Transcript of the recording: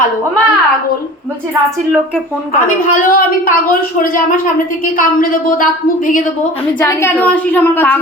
ও মা। পাগল। বলছি রাঁচির লোককে ফোন করো। আমি ভালো, আমি পাগল, সরে যা আমার সামনে থেকে, কামড়ে দেবো, দাঁত মুখ ভেঙে দেবো। আমি জানি তো। কেন আসিস আমার কাছে?